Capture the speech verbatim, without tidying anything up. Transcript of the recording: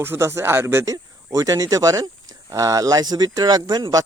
ওষুধ আছে আয়ুর্বেদিক, ওইটা নিতে পারেন। লাইসোভিটটা রাখবেন।